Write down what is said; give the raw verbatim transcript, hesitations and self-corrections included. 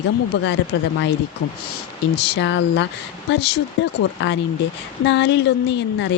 ഉപകാരപ്രദമായിരിക്കും ഇൻഷാ അല്ലാ. പരിശുദ്ധ ഖുർആനിന്റെ നാലിലൊന്ന് എന്നറിയ.